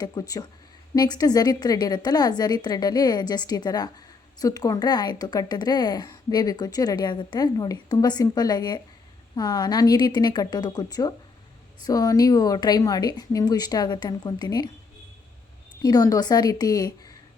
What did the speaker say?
ಕುಚ್ಚು. ನೆಕ್ಸ್ಟ್ ಝರಿ ಥ್ರೆಡ್ ಇರುತ್ತಲ್ಲ, ಆ ಝರಿ ಥ್ರೆಡ್ಡಲ್ಲಿ ಜಸ್ಟ್ ಈ ಥರ ಸುತ್ತಕೊಂಡ್ರೆ ಆಯಿತು. ಕಟ್ಟಿದ್ರೆ ಬೇಬಿ ಕುಚ್ಚು ರೆಡಿ ಆಗುತ್ತೆ. ನೋಡಿ, ತುಂಬ ಸಿಂಪಲ್ಲಾಗಿ ನಾನು ಈ ರೀತಿಯೇ ಕಟ್ಟೋದು ಕುಚ್ಚು. ಸೊ ನೀವು ಟ್ರೈ ಮಾಡಿ, ನಿಮಗೂ ಇಷ್ಟ ಆಗುತ್ತೆ ಅಂದ್ಕೊತೀನಿ. ಇದೊಂದು ಹೊಸ ರೀತಿ.